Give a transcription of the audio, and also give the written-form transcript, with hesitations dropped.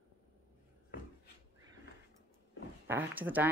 Back to the dining.